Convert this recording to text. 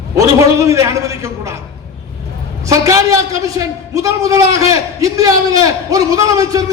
ஒரு பொழுதும் இதை அனுமதிக்க கூடாது. சர்க்காரியா கமிஷன் முதல் முதலாக இந்தியாவிலே ஒரு முதலமைச்சர்.